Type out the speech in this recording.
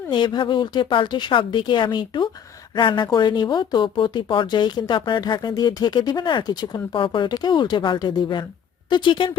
এভাবে উল্টে পাল্টে সব দিকে আমি একটু রান্না করে নিব। তো প্রতি পর্যায়ে কিন্তু আপনারা ঢাকনা দিয়ে ঢেকে দিবেন আর কিছুক্ষণ পর পর এটাকে উল্টে পাল্টে দিবেন। তো চিকেন